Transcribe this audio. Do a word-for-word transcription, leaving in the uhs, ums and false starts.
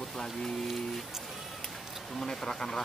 Lagi itu menetralkan rasa.